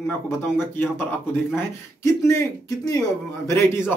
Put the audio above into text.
मैं आपको बताऊंगा कि यहाँ पर आपको देखना है कितने कितनी वेराइटीज।